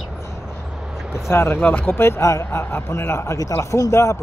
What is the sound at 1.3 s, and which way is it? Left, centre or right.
A man's voice, left.